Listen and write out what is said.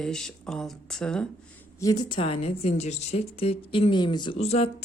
5, 6, 7 tane zincir çektik. İlmeğimizi uzattık.